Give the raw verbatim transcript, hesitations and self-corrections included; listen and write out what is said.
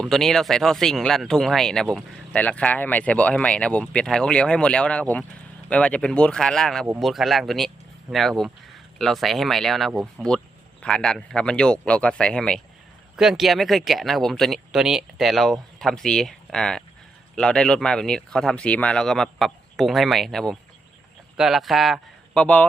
ผมตัวนี้เราใส่ท่อซิ่งลั่นทุ่งให้นะผมใส่ราคาให้ใหม่ใส่เบาะให้ใหม่นะผมเปลี่ยนถ่ายของเหลวให้หมดแล้วนะครับผมไม่ว่าจะเป็นบูชคานล่างนะผมบูชคานล่างตัวนี้นะครับผม เราใส่ให้ใหม่แล้วนะครับผมบูชผ่านดันครับมันโยกเราก็ใส่ให้ใหม่ เครื่องเกียร์ไม่เคยแกะนะครับผมตัวนี้ตัวนี้แต่เราทำสีอ่า เราได้รถมาแบบนี้เขาทำสีมาเราก็มาปรับปรุงให้ใหม่นะครับผม ก็ราคาเบาๆ.